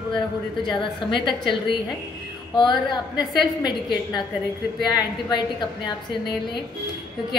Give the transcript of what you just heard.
वगैरह हो रही तो ज़्यादा समय तक चल रही है। और अपने सेल्फ मेडिकेट ना करें, कृपया एंटीबायोटिक अपने आप से नहीं लें, क्योंकि।